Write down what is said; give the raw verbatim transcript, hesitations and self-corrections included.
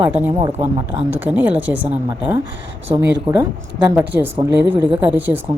బఠానీ ఏమో ఉడకవు అనమాట. అందుకని ఇలా చేశాను అనమాట. సో మీరు కూడా దాన్ని బట్టి చేసుకోండి, లేదు విడిగా కర్రీ చేసుకుంటే.